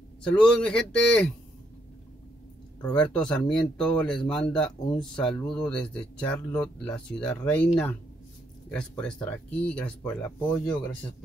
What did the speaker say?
Saludos, mi gente. Roberto Sarmiento les manda un saludo desde Charlotte, la ciudad reina. Gracias por estar aquí, gracias por el apoyo, gracias.